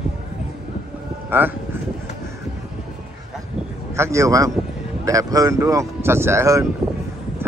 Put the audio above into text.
Hả? Khác nhiều phải không? Đẹp hơn đúng không? Sạch sẽ hơn.